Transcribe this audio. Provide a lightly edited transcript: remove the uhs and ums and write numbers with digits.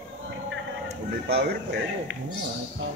May power pa eh. No? Oo.